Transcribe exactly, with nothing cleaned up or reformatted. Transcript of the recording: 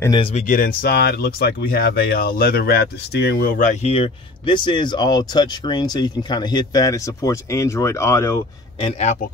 And as we get inside, it looks like we have a uh, leather wrapped steering wheel right here. This is all touchscreen, so you can kind of hit that. It supports Android Auto and Apple.